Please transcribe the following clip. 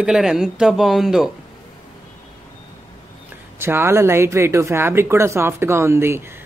Colour ఎంత బాగుందో, చాలా light weight, fabric కూడా సాఫ్ట్గా ఉంది.